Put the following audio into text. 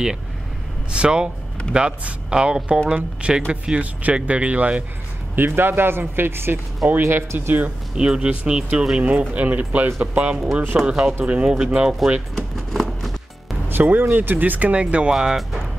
Here. So that's our problem. Check the fuse, check the relay. If that doesn't fix it, all you have to do, you just need to remove and replace the pump. We'll show you how to remove it now quick. So we'll need to disconnect the wire.